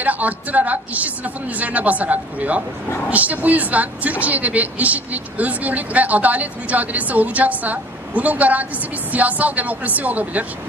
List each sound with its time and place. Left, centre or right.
0.0 s a woman's voice: right